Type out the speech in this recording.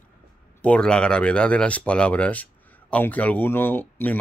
Por la gravedad de las palabras, aunque alguno me